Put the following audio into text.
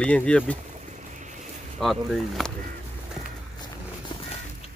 लिए जी अभी आते ही।